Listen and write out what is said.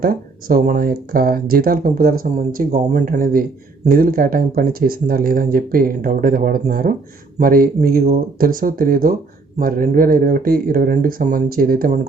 So మన యొక్క జీతాల పెంపుదలకు సంబంధించి గవర్నమెంట్ అనేది నిధులు కేటాయింపు అని చేసిందా లేదా అని చెప్పి డౌట్ అయితే పడుతున్నారు. మరి మీకు తెలుసో తెలియదో, మరి 2021-22కి సంబంధించి ఏదైతే మనకు